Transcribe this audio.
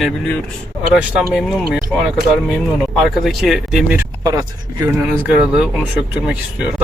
Binebiliyoruz. Araçtan memnun muyum? Şu ana kadar memnunum. Arkadaki demir aparat, şu görünen ızgaralığı, onu söktürmek istiyorum.